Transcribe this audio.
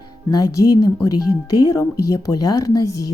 Надійним орієнтиром є полярна зірка.